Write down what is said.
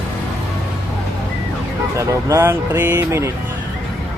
Sa loob ng 3 minutes.